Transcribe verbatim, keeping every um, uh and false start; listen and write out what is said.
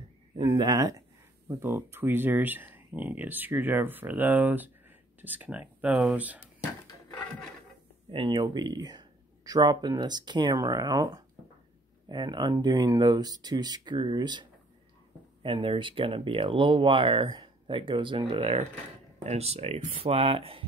And that with little tweezers. You get a screwdriver for those. Disconnect those. And you'll be dropping this camera out and undoing those two screws. And there's gonna be a little wire that goes into there. And it's a flat.